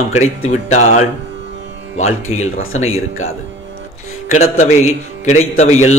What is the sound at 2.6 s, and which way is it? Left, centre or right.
Speech, left.